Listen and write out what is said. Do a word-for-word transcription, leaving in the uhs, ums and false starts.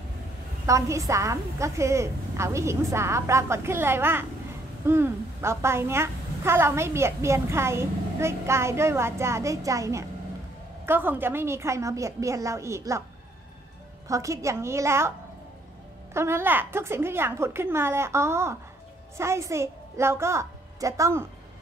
ตอนที่สามก็คืออวิหิงสาปรากฏขึ้นเลยว่า อืม ต่อไปเนี้ย ถ้าเราไม่เบียดเบียนใครด้วยกายด้วยวาจาด้วยใจเนี่ย ก็คงจะไม่มีใครมาเบียดเบียนเราอีกหรอก พอคิดอย่างนี้แล้ว เท่านั้นแหละทุกสิ่งทุกอย่างผุดขึ้นมาเลย อ๋อ ใช่สิ เราก็จะต้อง